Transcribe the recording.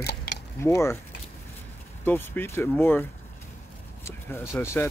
More top speed and more, as I said.